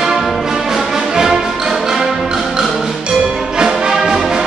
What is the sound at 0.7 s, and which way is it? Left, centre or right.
Music, centre.